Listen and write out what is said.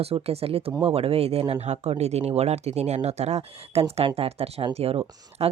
ಸೂಟ್ಕೇಸಲ್ಲಿ ತುಂಬ ಒಡವೆ ಇದೆ, ನಾನು ಹಾಕ್ಕೊಂಡಿದ್ದೀನಿ, ಓಡಾಡ್ತಿದ್ದೀನಿ ಅನ್ನೋ ಥರ ಕನ್ಸು ಕಾಣ್ತಾ ಇರ್ತಾರೆ ಶಾಂತಿಯವರು. ಆಗ.